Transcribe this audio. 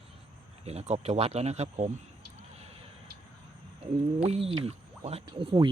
เดี๋ยวนะกบจะวัดแล้วนะครับผม อุ้ยวัดอุ้ย